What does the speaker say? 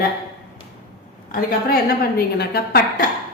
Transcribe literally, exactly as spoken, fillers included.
அதுக்கப்புறம் என்ன பண்ணுறீங்கனாக்கா பட்டை.